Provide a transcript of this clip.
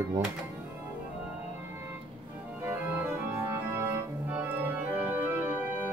One.